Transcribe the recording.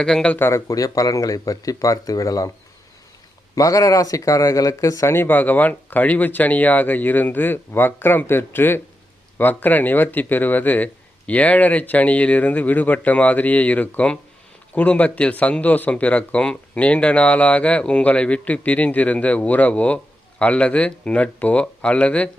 கிரகங்கள் தரக்கூடிய பலன்களை பற்றி பார்த்து விடலாம். மகர ராசிக்காரர்களுக்கு சனி பகவான் கழிவு சனியாக இருந்து வக்ரம் பெற்று வக்ர நிவர்த்தி பெறுவது ஏழரை சனியிலிருந்து விடுபட்ட மாதிரியே இருக்கும். குடும்பத்தில் சந்தோஷம் பிறக்கும். நீண்ட நாளாக உங்களை விட்டு பிரிந்திருந்த உறவோ அல்லது நட்போ அல்லது